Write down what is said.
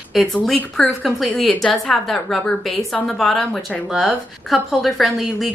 It's leak proof completely. It does have that rubber base on the bottom, which I love. Cup holder friendly, leak